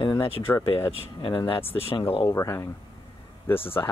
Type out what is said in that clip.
And then that's your drip edge, and then that's the shingle overhang. This is a